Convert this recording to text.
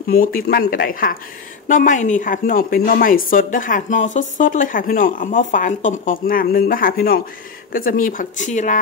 หมูติดมันก็ได้ค่ะ หน่อไม้นี่ค่ะพี่น้องเป็นหน่อไม้สดนะคะ หน่อสดๆเลยค่ะพี่น้อง เอามาฝานต้มออกน้ำหนึ่งนะคะพี่น้อง ก็จะมีผักชีลา